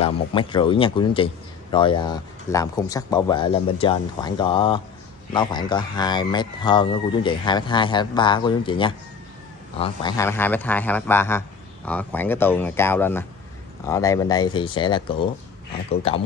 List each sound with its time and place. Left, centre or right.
0.0 s a man's voice: centre